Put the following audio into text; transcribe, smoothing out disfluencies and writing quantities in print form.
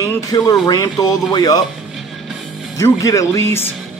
Painkiller ramped all the way up, you get at least